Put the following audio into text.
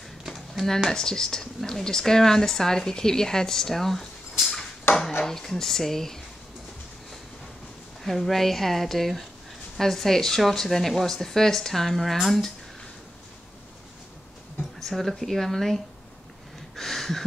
And then let me just go around the side if you keep your head still. And there you can see her Ray hairdo. As I say, it's shorter than it was the first time around. Let's have a look at you, Emily.